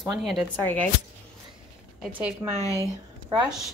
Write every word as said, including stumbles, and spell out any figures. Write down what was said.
One-handed, sorry guys. I take my brush.